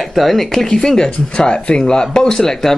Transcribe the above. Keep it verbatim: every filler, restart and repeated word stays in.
Isn't it? Clicky finger type thing, like bow selector.